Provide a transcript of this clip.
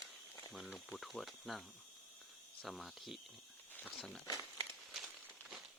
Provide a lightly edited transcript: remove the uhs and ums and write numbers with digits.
เหมือนหลวงปู่ทวดนั่ง สมาธิเนี่ยลักษณะ